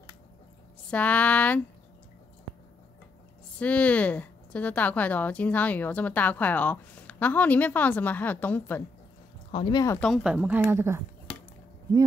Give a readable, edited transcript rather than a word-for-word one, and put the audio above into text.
3、4，这是大块的哦，金枪鱼哦，这么大块哦。然后里面放了什么？还有冬粉，哦，里面还有冬粉。我们看一下这个，里面。